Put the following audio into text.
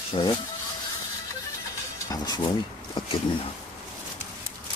شايف؟ لحظة شوي اتأكد منها.